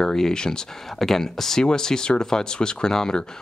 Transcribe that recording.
Variations. Again, a COSC certified Swiss chronometer.